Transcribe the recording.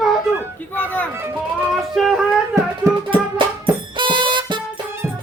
কি করেন? বসে।